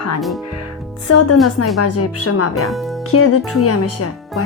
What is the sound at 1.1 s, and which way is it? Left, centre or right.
Speech, left.